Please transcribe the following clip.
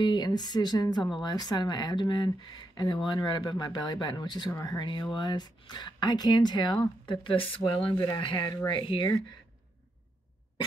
Incisions on the left side of my abdomen, and then one right above my belly button, which is where my hernia was. I can tell that the swelling that I had right here